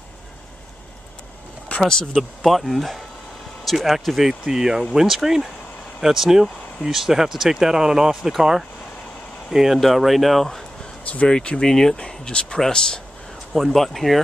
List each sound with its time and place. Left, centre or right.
1.9 s speech: centre
2.4 s speech: centre
11.1 s speech: left
13.5 s speech: centre